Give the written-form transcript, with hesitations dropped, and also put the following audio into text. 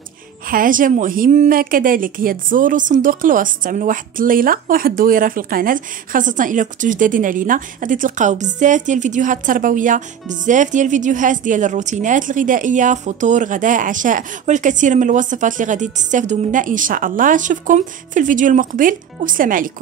حاجة مهمة كذلك هي تزوروا صندوق الوصف، تعملوا واحد الليلة واحد الدويره في القناة، خاصة الا كنتو جدادين علينا غادي تلقاو بزاف ديال الفيديوهات التربوية، بزاف ديال الفيديوهات ديال الروتينات الغذائية، فطور، غداء، عشاء، والكثير من الوصفات اللي غادي تستافدوا منها ان شاء الله. نشوفكم في الفيديو المقبل والسلام عليكم.